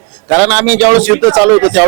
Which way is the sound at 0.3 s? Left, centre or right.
Right.